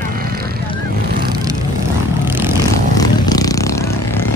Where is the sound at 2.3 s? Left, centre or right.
Centre.